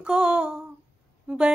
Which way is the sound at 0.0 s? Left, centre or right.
Centre.